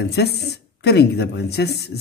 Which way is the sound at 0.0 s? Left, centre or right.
Left.